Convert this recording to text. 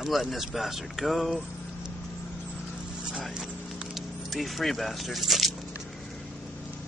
I'm letting this bastard go. Alright. Be free, bastard.